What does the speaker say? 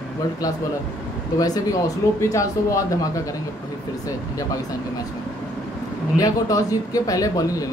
World class bowler. तो वैसे भी और स्लो पिच आज, तो वो आज धमाका करेंगे फिर से इंडिया पाकिस्तान के मैच में। इंडिया को टॉस जीत के पहले बॉलिंग लेना।